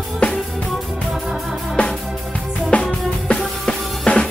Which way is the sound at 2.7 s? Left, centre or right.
Left.